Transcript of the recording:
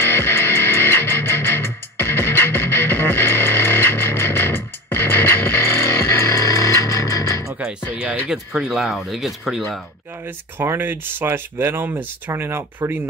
Okay, so yeah, it gets pretty loud. It gets pretty loud. Guys, Carnage slash Venom is turning out pretty